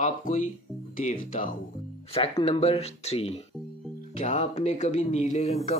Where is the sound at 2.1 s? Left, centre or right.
Left.